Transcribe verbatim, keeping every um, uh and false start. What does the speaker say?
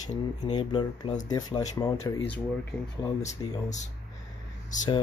Enabler plus DFlash mounter is working flawlessly also. So.